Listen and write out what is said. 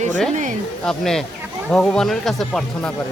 করে আপনি ভগবানের কাছে প্রার্থনা করেন।